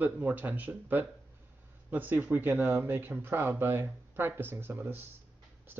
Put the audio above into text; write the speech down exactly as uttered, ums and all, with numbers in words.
Bit more tension, but let's see if we can uh, make him proud by practicing some of this.